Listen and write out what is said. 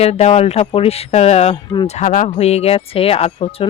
দেওয়ালটা পরিষ্কার ঝাড়া হয়ে গেছে আর প্রচণ্ড।